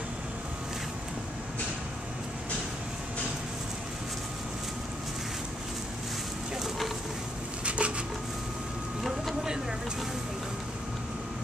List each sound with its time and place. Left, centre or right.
7.6 s wood: right